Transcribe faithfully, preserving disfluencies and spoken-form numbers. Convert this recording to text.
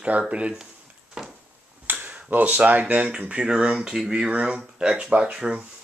Carpeted. Little side den, computer room, T V room, Xbox room.